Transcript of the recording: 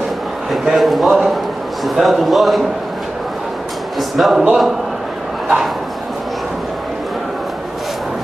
حكاية الله، صفات الله، أسماء الله، أحد.